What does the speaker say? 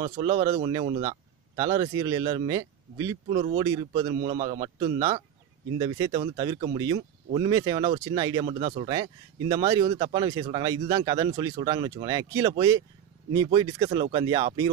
சொல்ல வர்றது ஒன்றே ஒன்று தான், தல ரசிகர்கள் எல்லாருமே விழிப்புணர்வோடு இருப்பதன் மூலமாக மட்டும்தான் இந்த விஷயத்தை வந்து தவிர்க்க முடியும். ஒன்றுமே செய்ய வேண்டாம், ஒரு சின்ன ஐடியா மட்டும் தான் சொல்கிறேன். இந்த மாதிரி வந்து தப்பான விஷயம் சொல்கிறாங்களா, இதுதான் கதைன்னு சொல்லி சொல்கிறாங்கன்னு வச்சுக்கோங்களேன், கீழே போய் நீ போய் டிஸ்கஷனில் உட்காந்தியா அப்படிங்கிற.